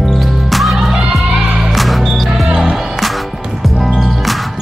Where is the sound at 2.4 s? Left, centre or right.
Centre.